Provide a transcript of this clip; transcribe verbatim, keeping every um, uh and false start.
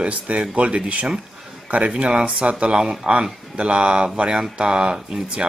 Este Gold Edition, care vine lansată la un an de la varianta inițială.